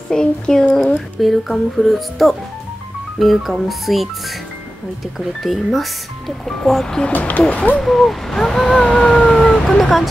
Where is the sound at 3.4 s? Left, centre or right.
Centre.